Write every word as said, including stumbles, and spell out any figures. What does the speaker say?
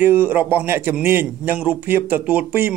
វរបស់អ្នកជំនាញនិងរូបភាពទទួលពី